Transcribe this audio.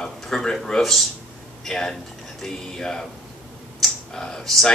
Permanent roofs and the